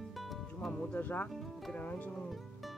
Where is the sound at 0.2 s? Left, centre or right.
Centre.